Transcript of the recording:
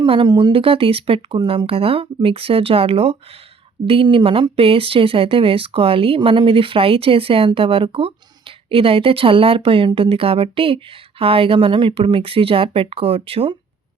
మనం ముందుగా తీసి పెట్టుకున్నాం కదా మిక్సర్ జార్లో, దీన్ని మనం పేస్ట్ చేసి అయితే వేసుకోవాలి. మనం ఇది ఫ్రై చేసేంత వరకు ఇదైతే చల్లారిపోయి ఉంటుంది కాబట్టి హాయిగా మనం ఇప్పుడు మిక్సీ జార్ పెట్టుకోవచ్చు.